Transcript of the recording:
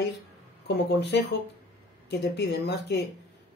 Como consejo que te piden más que.